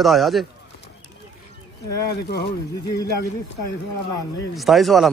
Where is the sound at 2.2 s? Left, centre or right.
Left.